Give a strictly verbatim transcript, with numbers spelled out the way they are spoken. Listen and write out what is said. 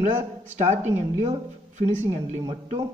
Starting எண்ட்லேயும் finishing எண்ட்லேயும் மட்டும்.